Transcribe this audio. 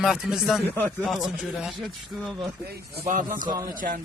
Zəhmətimizdən açın görək. Qubadlının Xanlı kəndi.